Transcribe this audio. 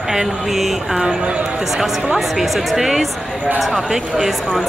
And we discuss philosophy. So today's topic is on